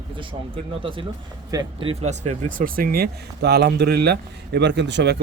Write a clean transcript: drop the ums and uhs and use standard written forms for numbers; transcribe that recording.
কিছু সংকীর্ণতা ছিল factory plus fabric sourcing নিয়ে। তো আলহামদুলিল্লাহ এবার কিন্তু সব।